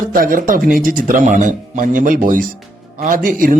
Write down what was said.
തകർത്ത് അഭിനയിച്ച ചിത്രമാണ് മഞ്ഞുമ്മൽ ബോയ്സ്. ആദ്യ